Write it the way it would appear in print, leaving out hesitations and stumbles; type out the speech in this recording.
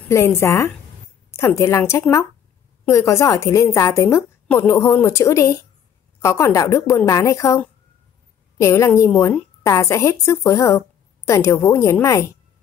Lên giá. Thẩm Thiên Lăng trách móc. Người có giỏi thì lên giá tới mức một nụ hôn một chữ đi. Có còn đạo đức buôn bán hay không? Nếu Lăng Nhi muốn, ta sẽ hết sức phối hợp. Tần Thiểu Vũ nhớn mày.